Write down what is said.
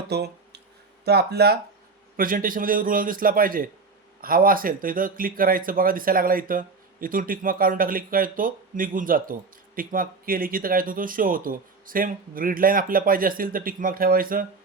होतो. तर आपला प्रेझेंटेशनमध्ये रुलर दिसला पाहिजे, हवा असेल तर इथं क्लिक करायचं. बघा, दिसायला लागला इथं. इथून टिकमार्क काढून टाकले की काय, तो निघून जातो. टिकमार्क केले की तर काय तो शो होतो. Same grid line आपल्याला पाहिजे असतील तर टिकमार्क ठेवायचं.